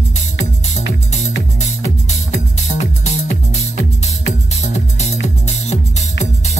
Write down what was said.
(no speech)